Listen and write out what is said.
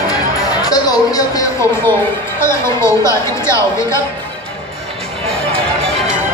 Đội ngũ nhân viên phục vụ hân hạnh phục vụ và kính chào quý khách.